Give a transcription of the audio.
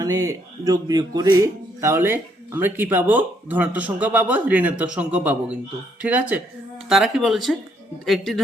মানে যোগ বিয়োগ করি, তাহলে আমরা কি পাবো? ধনাত্মক সংখ্যা পাবো, ঋণাত্মক সংখ্যা পাবো কিন্তু, ঠিক আছে? তারা কি বলেছে? একটি